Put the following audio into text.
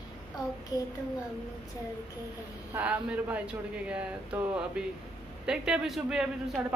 Okay, तो मामू चल के गए। हाँ, मेरे भाई छोड़ के गया है, तो अभी देखते हैं, अभी सुबह, अभी तो साढ़े।